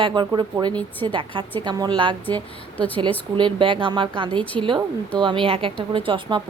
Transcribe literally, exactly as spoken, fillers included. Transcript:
একবার করে পরে নিচ্ছে, দেখাচ্ছে কেমন লাগছে। তো ছেলে স্কুলের ব্যাগ আমার কাঁধেই ছিল, তো আমি এক একটা করে চশমা।